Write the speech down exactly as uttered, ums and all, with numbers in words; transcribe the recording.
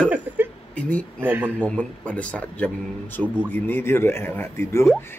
Ini momen-momen pada saat jam subuh gini dia udah enak tidur.